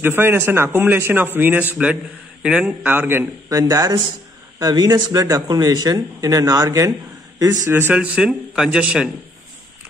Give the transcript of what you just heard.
Defined as an accumulation of venous blood in an organ. When there is a venous blood accumulation in an organ, this results in congestion.